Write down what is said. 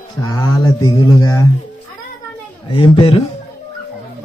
చాలా దిగులుగా. ఏం పేరు?